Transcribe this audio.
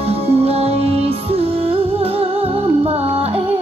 Ngày xưa mà em.